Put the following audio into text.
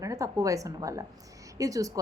కంటే తక్కువ వయసు ఉన్న వాళ్ళ, ఇది చూసుకోవాలి.